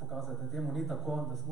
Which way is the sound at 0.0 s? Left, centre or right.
Centre.